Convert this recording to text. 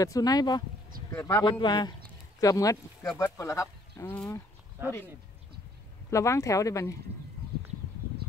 ดสุนัยบ่ เกิดมามัน อดว่าเกือบหมด เกือบเบิดหมดแล้วครับ อ๋อ ผู้ดิน ระวังแถวเด้อบัดนี้